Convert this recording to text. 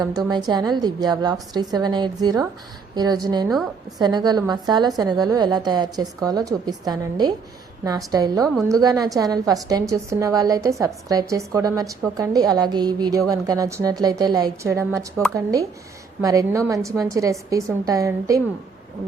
Welcome to my channel Divya vlogs 3780. ఈరోజు నేను శనగలు, మసాలా శనగలు ఎలా తయారు చేసుకోవాలో చూపిస్తానండి నా స్టైల్లో. ముందుగా నా channel first time చూస్తున్న వాళ్ళైతే సబ్స్క్రైబ్ చేసుకోవడం మర్చిపోకండి. అలాగే ఈ వీడియో కనుక నచ్చినట్లయితే లైక్ చేయడం మర్చిపోకండి. మరెన్నో మంచి మంచి రెసిపీస్ ఉంటాయంటే.